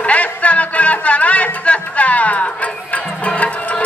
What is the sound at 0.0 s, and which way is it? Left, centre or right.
Music, left.